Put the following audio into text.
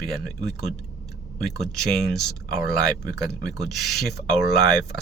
We could change our life. We could shift our life.